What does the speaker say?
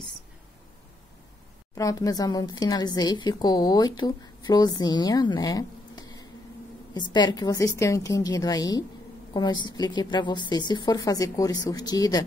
Pronto, meus amores, finalizei. Ficou 8 florzinhas, né? Espero que vocês tenham entendido aí. Como eu expliquei pra vocês, se for fazer cores surtida,